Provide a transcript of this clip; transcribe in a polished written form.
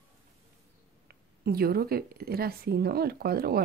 Yo creo que era así, ¿no? El cuadro o